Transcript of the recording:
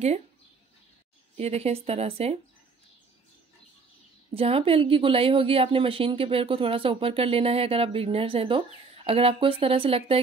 ये देखें इस तरह से जहाँ पे हल्की गोलाई होगी आपने मशीन के पैर को थोड़ा सा ऊपर कर लेना है अगर आप बिगनर्स हैं तो। अगर आपको इस तरह से लगता है।